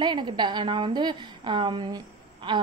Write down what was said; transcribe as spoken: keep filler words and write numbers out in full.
எனக்கு ட- நான் வந்து.